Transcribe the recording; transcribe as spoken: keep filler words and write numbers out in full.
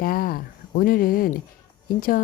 오늘은 인천.